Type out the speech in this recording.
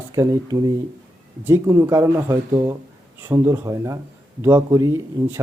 মাঝখানে একটুনি যে কোনো কারণে হয়তো সুন্দর হয় না। দোয়া করি।